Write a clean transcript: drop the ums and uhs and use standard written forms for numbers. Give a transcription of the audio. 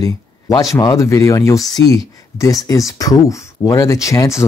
Watch my other video and you'll see this is proof. What are the chances of